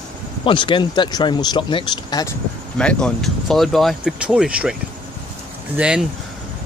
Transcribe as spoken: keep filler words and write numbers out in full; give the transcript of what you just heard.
Once again, that train will stop next at Maitland, followed by Victoria Street. Then